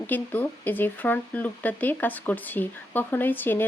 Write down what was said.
কিন্তু এই যে ফ্রন্ট লুপটাতে কাজ করছি, কখনোই চেনের।